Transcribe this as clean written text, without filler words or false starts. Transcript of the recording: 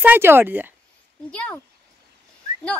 Georgia? Yo. No.